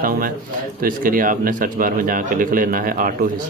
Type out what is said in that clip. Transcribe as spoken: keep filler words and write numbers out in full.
हूँ मैं। तो इसके लिए आपने सर्च बार में जाकर लिख लेना है ऑटो।